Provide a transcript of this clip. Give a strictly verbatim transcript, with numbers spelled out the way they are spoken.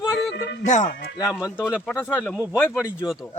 માર્યો એકદમ? ના. એટલે આ મન તો ઓલે પટસવા એટલે હું ભય પડી ગયો હતો.